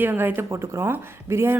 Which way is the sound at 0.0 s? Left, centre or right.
Right.